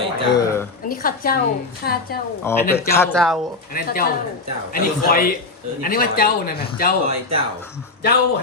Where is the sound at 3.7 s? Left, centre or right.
Left.